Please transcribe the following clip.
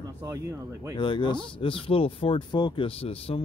I saw you and I was like, wait, You're like, this little Ford Focus is somewhere.